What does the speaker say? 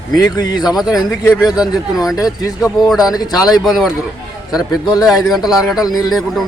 మీకు ఈ సంవత్సరం ఎందుకు ఏపీయొద్దని చెప్తున్నాం అంటే తీసుకుపోవడానికి చాలా ఇబ్బంది పడుతున్నారు. సరే పెద్దోళ్ళే 5 గంటలు 6 గంటలు నీళ్ళు లేకుండా.